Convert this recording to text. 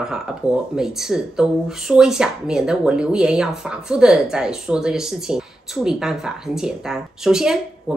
哈，阿婆每次都说一下，免得我留言要反复的在说这个事情。处理办法很简单，首先我。